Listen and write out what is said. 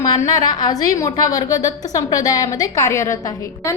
मानणारा आजही मोठा वर्ग दत्त संप्रदायामध्ये कार्यरत आहे.